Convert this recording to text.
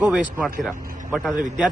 Waste ಮಾಡ್ತೀರಾ, but ಆದ್ರೆ ವಿದ್ಯಾರ್ಥಿ.